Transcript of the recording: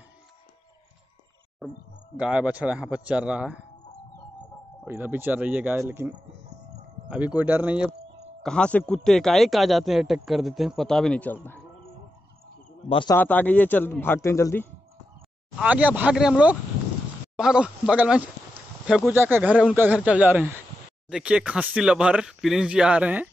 और गाय बछड़ा यहाँ पर चर रहा है और इधर भी चर रही है गाय, लेकिन अभी कोई डर नहीं है। कहाँ से कुत्ते एकाएक आ जाते हैं, अटैक कर देते हैं, पता भी नहीं चलता। बरसात आ गई है, चल भागते हैं जल्दी। आ गया, भाग रहे हैं हम लोग, भागो। बगल में फेकूचा का घर है, उनका घर चल जा रहे हैं। देखिए खस्सी लभर प्रिंस जी आ रहे हैं।